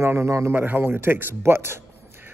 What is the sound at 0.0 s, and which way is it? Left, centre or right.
Speech, right.